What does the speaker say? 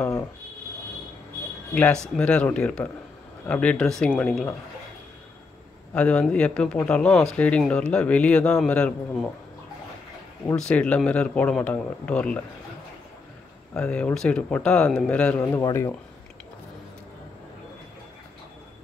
Class mirror ஒட்டியிருப்பேன். அப்படியே dressing பண்ணிக்கலாம். அது வந்து எப்போ போட்டாலும் ஸ்லைடிங் டோரில் வெளியே தான் மிரர் போடணும். உள் சைடில் மிரர் போட மாட்டாங்க டோரில். அது உள் சைடு போட்டால் அந்த மிரர் வந்து உடையும்.